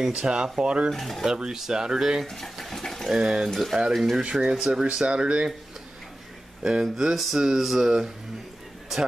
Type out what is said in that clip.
Tap water every Saturday and adding nutrients every Saturday. And this is a